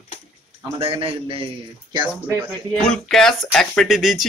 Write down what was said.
আমাদের এখানে cash. Full cash এক পেটি দিয়েছি।